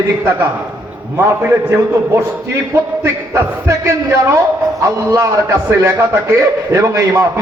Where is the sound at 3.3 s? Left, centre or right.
Right.